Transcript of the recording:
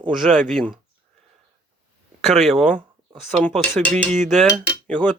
Уже він криво сам по собі йде. Його.